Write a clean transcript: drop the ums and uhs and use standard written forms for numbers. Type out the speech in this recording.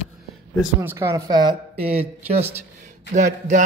This one's kind of fat. It just, that